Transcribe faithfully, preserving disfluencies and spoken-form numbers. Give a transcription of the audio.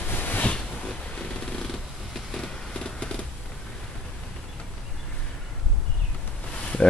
There.